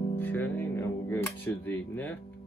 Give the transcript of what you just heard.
Okay, now we'll go to the neck.